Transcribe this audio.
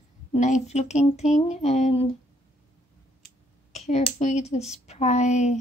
knife looking thing and carefully just pry